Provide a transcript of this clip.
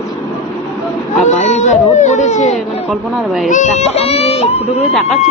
আর বাইরে যা রোদ পড়েছে, মানে কল্পনার বাইরে। আমি ফুটো করে তাকাচ্ছি।